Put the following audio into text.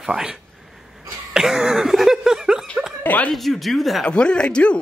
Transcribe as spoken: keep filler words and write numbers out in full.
Fine. Why did you do that? What did I do?